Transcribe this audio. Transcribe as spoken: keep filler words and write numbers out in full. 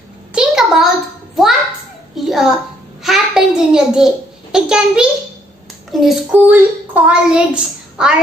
Think about what uh, happens in your day. It can be in your school, college, or